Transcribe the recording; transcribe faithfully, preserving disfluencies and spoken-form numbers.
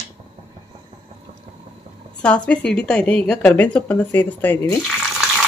ಸಾಸಿವೆ ಸಿಡಿತಾ ಇದೆ. ಈಗ ಕರ್ಬೇವಿನ ಸೊಪ್ಪನ್ನು ಸೇರಿಸ್ತಾ ಇದ್ದೀನಿ.